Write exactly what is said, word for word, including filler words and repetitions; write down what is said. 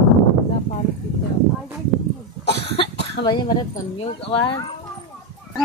जा पानी पीते। भाई हमारे धनियो।